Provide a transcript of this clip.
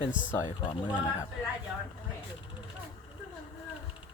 เป็นสร้อยข้อมือนะครับ